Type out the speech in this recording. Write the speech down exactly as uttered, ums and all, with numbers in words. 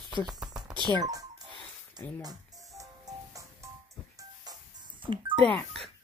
Care anymore. Back.